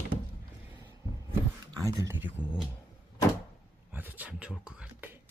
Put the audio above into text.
아이들 데리고 와도 참 좋을 것 같아.